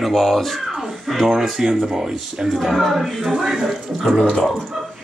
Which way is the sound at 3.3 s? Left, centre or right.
Centre.